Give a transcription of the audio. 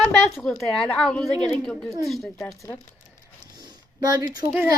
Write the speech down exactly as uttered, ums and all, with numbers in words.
Beyaz çikolata yani, almanıza gerek yok yurt dışına gidersiniz. Bence çok güzel.